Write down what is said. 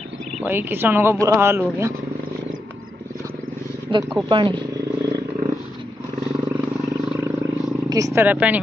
भाई किसानों का बुरा हाल हो गया। देखो पानी किस तरह पानी।